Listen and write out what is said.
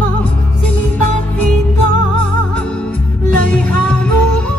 前面不變歌，淚下。